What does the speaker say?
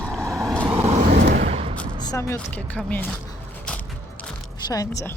Samiutkie kamienie. Wszędzie.